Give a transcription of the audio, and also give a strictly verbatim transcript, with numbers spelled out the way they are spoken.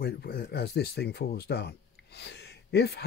as this thing falls down. If,